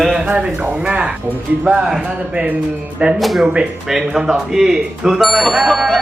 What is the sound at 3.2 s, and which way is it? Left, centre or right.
Speech, centre.